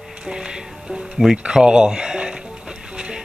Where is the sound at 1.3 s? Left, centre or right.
Centre.